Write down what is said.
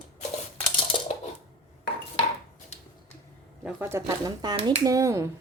แล้วก็จะตัดน้ำตาลนิดนึง